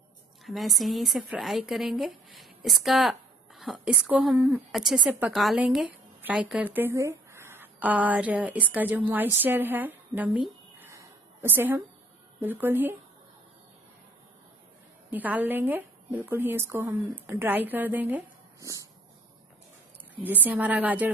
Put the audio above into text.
हम ऐसे ही इसे फ्राई करेंगे। इसको हम अच्छे से पका लेंगे फ्राई करते हुए, और इसका जो मॉइस्चर है, नमी, उसे हम बिल्कुल ही निकाल लेंगे, बिल्कुल ही इसको हम ड्राई कर देंगे, जिससे हमारा गाजर।